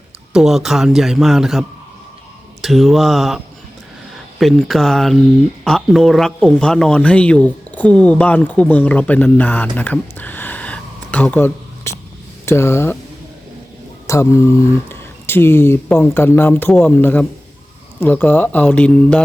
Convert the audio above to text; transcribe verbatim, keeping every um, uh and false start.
ตัวอาคารใหญ่มากนะครับ ถือว่า เป็นการอนุรักษ์องค์พระนอนให้อยู่คู่บ้านคู่เมืองเราไปนานๆนะครับ เขาก็ จะ ทำที่ป้องกันน้ำท่วมนะครับ แล้วก็เอาดินด้าน